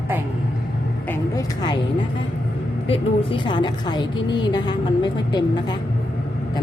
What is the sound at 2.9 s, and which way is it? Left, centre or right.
A woman's voice, left.